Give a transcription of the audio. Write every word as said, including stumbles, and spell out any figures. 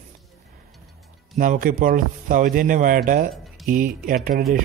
നമുക്കിപ്പോൾ സൗജന്യമായിട്ട് ഈ എട്ടടി ഡിഷ്.